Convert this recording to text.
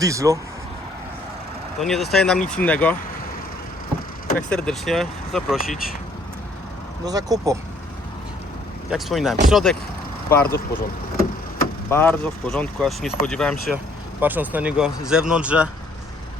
Dieslu, to nie zostaje nam nic innego, jak serdecznie zaprosić do zakupu. Jak wspominałem, środek bardzo w porządku. Bardzo w porządku, aż nie spodziewałem się, patrząc na niego z zewnątrz, że